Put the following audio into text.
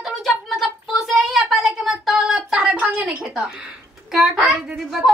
तू जब मतलब पोसे ही या पहले के मत तो अब तारा ढंगे नहीं खेता। का करे दीदी बता।